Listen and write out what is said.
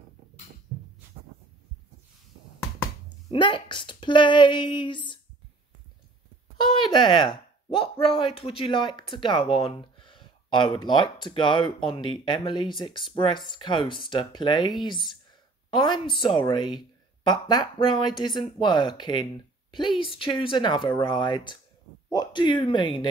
Next, please. Hi there. What ride would you like to go on? I would like to go on the Emily's Express coaster, please. I'm sorry, but that ride isn't working. Please choose another ride. What do you mean